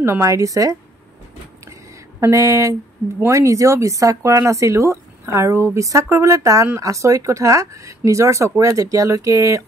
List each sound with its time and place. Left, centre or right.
0.0 s speech: right
2.1 s a sound: right
3.3 s speech: right